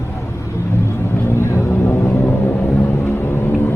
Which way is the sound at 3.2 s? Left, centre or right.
Left.